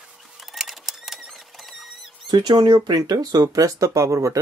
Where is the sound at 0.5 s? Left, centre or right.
Centre.